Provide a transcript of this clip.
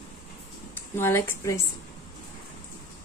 No AliExpress.